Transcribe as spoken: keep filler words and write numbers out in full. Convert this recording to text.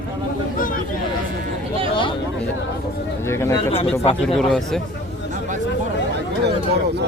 এই যে- এই যে এখানে একটা ছোট বাছুর গরু আছে।